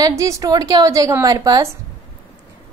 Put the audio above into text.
Energy stored क्या हो जाएगा हमारे पास?